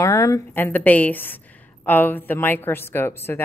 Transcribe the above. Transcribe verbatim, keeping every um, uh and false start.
Arm and the base of the microscope so that